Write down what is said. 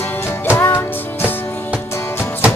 Me down to sleep.